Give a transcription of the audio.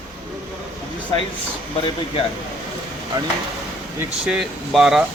ही size बऱ्यापैकी आहे आणि 112.